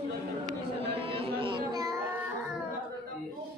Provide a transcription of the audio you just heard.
Sudah terpisah dari jasadnya.